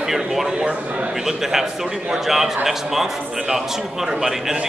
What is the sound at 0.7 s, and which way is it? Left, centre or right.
Speech, right.